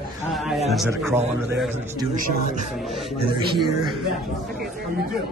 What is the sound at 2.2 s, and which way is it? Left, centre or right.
Speech, right.